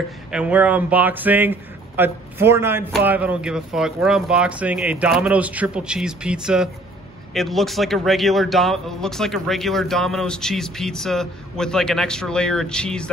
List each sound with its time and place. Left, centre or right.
0.3 s speech: centre